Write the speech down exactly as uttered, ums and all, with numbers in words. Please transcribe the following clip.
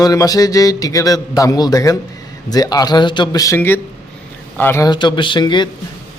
জানুয়ারি মাসে যে টিকিটের দামগুলো দেখেন যে আঠারোশো চব্বিশ রিঙ্গিত, আঠারোশো চব্বিশ রিঙ্গিত।